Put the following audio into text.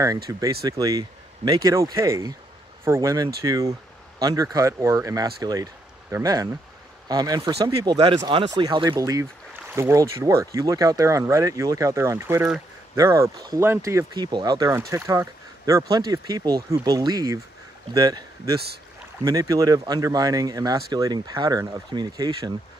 To basically make it okay for women to undercut or emasculate their men. And for some people, that is honestly how they believe the world should work. You look out there on Reddit, you look out there on Twitter, there are plenty of people out there on TikTok. There are plenty of people who believe that this manipulative, undermining, emasculating pattern of communication